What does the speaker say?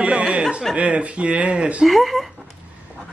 Ευχές, ευχές.